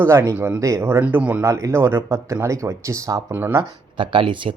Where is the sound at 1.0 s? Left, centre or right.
Centre.